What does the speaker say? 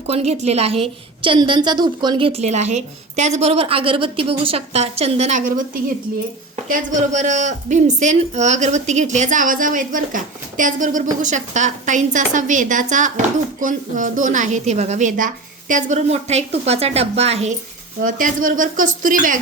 धूपकोन घेतलेला आहे, चंदनचा धूपकोन घेतलेला आहे. त्याचबरोबर अगरबत्ती बघू शकता, चंदन अगरबत्ती घेतली आहे. त्याचबरोबर भीमसेन अगरबत्ती घेतली आहे, जावा जावा आहेत बरं का. त्याचबरोबर बघू शकता ताईंचा असा वेदाचा धूपकोन दोन आहेत, हे बघा वेदा. त्याचबरोबर मोठा एक तुपाचा डब्बा आहे. त्याचबरोबर कस्तुरी बॅग.